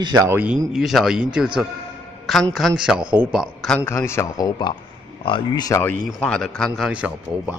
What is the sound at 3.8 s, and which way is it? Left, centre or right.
Speech, centre.